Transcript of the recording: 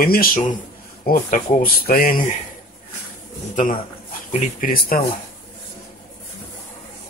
Вымешиваем вот такого состояния. Вот она пылить перестала.